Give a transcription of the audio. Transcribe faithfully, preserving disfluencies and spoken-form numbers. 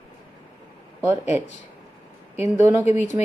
और एच, इन दोनों के बीच में।